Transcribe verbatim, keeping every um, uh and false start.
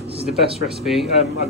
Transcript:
This is the best recipe. Um, I